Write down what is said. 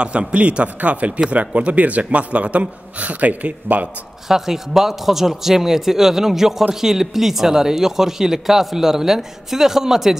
Barsam plitasy kafel pesräk bolsa berjek maslahatym Hakyky Bagt. Hakyky Bagt hojalyk jemgyýeti özüniň ýokary hilli plitalary, ýokary hilli kafelleri bilen size hyzmat edýär.